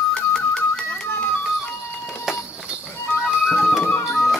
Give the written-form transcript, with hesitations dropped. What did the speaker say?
(no speech)